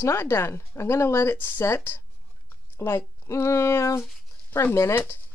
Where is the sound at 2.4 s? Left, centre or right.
Left.